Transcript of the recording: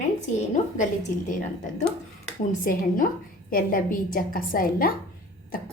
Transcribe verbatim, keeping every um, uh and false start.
Friends, ಏನು ಗಲೀಜಿಲ್ಲದೆ ಇರೋಂಥದ್ದು ಹುಣಸೆಹಣ್ಣು. ಎಲ್ಲ ಬೀಜ ಕಸ ಎಲ್ಲ.